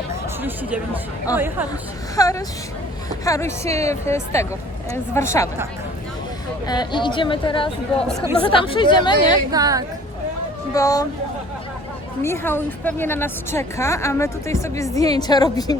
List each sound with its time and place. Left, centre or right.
1.3 s a woman's voice: centre
6.7 s a woman's voice: centre
9.5 s a woman's voice: centre
10.8 s a woman's voice: centre
12.2 s a woman's voice: centre